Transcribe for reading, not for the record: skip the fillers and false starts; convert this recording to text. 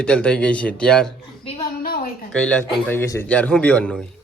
હેતલ થઈ ગઈ છે ત્યાર. પીવાનું ના હોય કાંઈ. કૈલાસ પણ થઈ ગઈ છે ત્યાર. શું પીવાનું હોય?